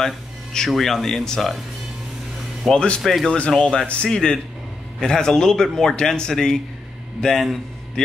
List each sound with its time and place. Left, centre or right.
0.0 s a sound: centre
0.7 s speech: centre
2.7 s a man's voice: centre
3.0 s speech: centre
3.4 s a man's voice: centre